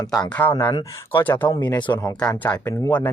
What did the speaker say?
ต่างข้าวนั้น ก็จะต้องมีในส่วนของการจ่ายเป็นงวดนั่น